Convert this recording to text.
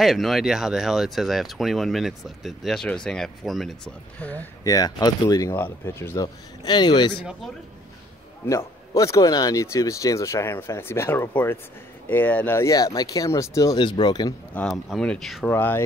I have no idea how the hell it says I have 21 minutes left. Yesterday I was saying I have 4 minutes left. Oh, yeah? Yeah, I was deleting a lot of pictures though. Anyways. Everything uploaded? No. What's going on, YouTube? It's James with Shyhammer Fantasy Battle Reports. And yeah, my camera still is broken. I'm going to try.